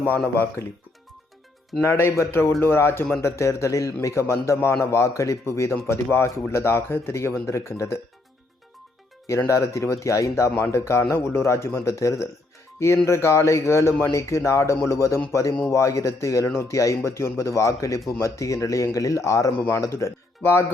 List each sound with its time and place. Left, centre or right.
0.6 s speech: left
1.8 s a man's voice: left
9.2 s a man's voice: left
20.4 s speech: left